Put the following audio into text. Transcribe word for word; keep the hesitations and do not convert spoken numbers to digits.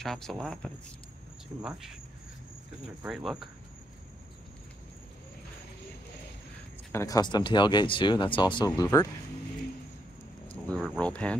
Chops a lot, but it's not too much. Gives it a great look. It's got a custom tailgate too. That's also louvered. A louvered roll pan.